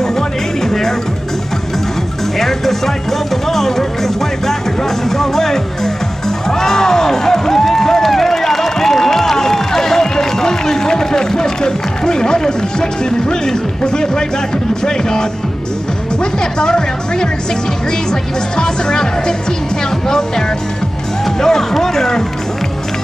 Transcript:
180 there. Eric the Cyclone Malone working his way back across his own way. Oh, go for the big double Marriott up and around. The boat completely vertical twisted 360 degrees with it right back into the train, Don. Whipped that boat around 360 degrees like he was tossing around a 15-pound boat there. No footer.